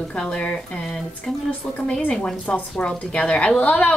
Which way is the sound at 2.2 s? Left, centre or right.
Left.